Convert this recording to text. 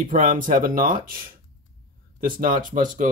EPROMs have a notch. This notch must go